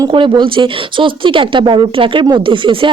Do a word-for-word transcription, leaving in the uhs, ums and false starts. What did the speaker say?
করে বলছে, স্বস্তিক একটা বড় ট্রাকের মধ্যে ফেসে।